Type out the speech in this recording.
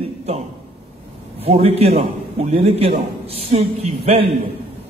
Temps, vos requérants ou les requérants, ceux qui veulent.